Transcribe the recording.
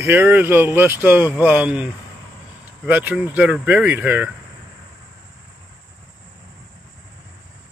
Here is a list of veterans that are buried here.